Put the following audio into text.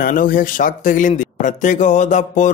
అనూహ్య shock తగిలింది. ప్రత్యేక హోదా పోరు.